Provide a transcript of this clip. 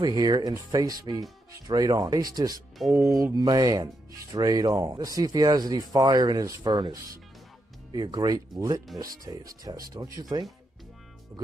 Here and face me straight on. Face this old man straight on. Let's see if he has any fire in his furnace. Be a great litmus test, don't you think?